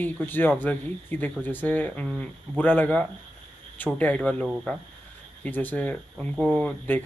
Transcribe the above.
कुछ चीज़ें ऑब्जर्व की कि देखो जैसे बुरा लगा छोटे हाइट वाले लोगों का कि जैसे उनको देखना।